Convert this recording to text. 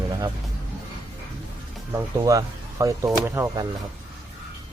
นะครับ บางตัวเขาจะโตไม่เท่ากันนะครับ